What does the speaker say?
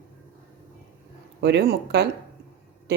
ഒരു 3/4.